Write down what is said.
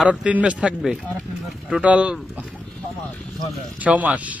আরো 3 মাস থাকবে, টোটাল 6 মাস।